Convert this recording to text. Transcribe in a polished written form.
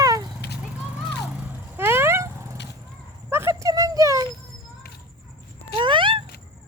Ha? Bakit ka nandyan? Ha?